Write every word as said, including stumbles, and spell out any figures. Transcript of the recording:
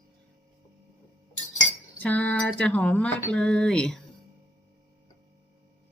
ชาจะหอมมากเลย